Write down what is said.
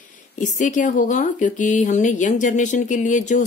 इससे क्या होगा, क्योंकि हमने यंग जर्मिनेशन के लिए जो